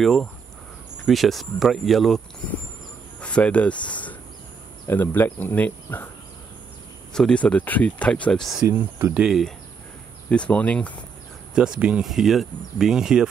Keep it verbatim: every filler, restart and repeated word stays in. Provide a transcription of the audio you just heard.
Which has bright yellow feathers and a black nape. So these are the three types I've seen today. This morning, just being here, being here.